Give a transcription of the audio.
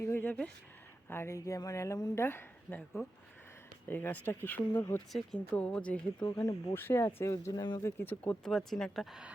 হয়ে যাবে। আর এই যে আমার অ্যালামুন্ডা, দেখো এই গাছটা কি সুন্দর হচ্ছে, কিন্তু ও যেহেতু ওখানে বসে আছে ওর জন্য আমি ওকে কিছু করতে পারছি না। একটা